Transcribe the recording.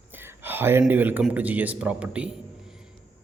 Hi అండి, welcome to GS property.